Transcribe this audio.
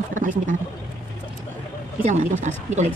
Dapat maayos yung gitna na to. Easy lang muna, dito sa taas. Dito legs.